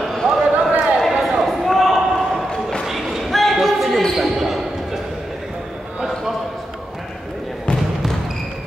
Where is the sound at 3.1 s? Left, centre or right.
Centre.